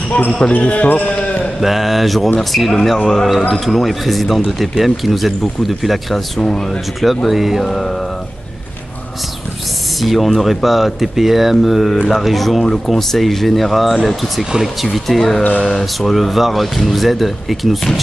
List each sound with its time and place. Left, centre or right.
0.2 s speech: left
1.0 s a man's voice: left
1.6 s speech: centre
6.4 s speech: centre
7.2 s speech: centre
7.6 s speech: centre
9.9 s speech: centre